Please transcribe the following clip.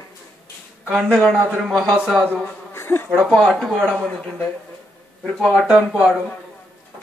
കണ്ണ് കാണാത്തൊരു മഹാസാധു ഇവിടെ പാട്ട് പാടാൻ വന്നിട്ടുണ്ട്. ഒരു പാട്ടവൻ പാടും.